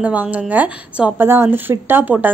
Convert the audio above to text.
வாங்குங்க. ஸோ அப்போ தான் வந்து ஃபிட்டாக போட்டால்.